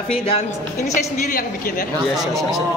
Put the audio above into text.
Dan ini saya sendiri yang bikin ya. Yes.